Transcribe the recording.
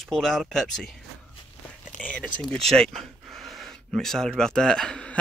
Pulled out a Pepsi, and it's in good shape. I'm excited about that.